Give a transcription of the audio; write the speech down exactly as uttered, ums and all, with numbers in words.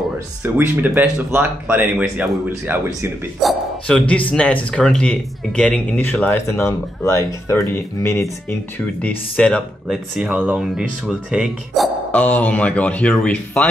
So wish me the best of luck. But anyways, yeah, we will see. I will see in a bit. So this N A S is currently getting initialized and I'm like thirty minutes into this setup. Let's see how long this will take. Oh my god, here we finally